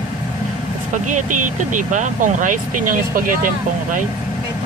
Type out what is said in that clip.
Spaghetti ito, di ba? Pong rice. Pinyang spaghetti ang pong rice.